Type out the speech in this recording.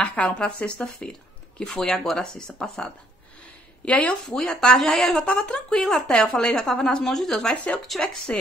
Marcaram pra sexta-feira, que foi agora a sexta passada. E aí eu fui à tarde, aí eu já tava tranquila até, eu falei, já tava nas mãos de Deus, vai ser o que tiver que ser.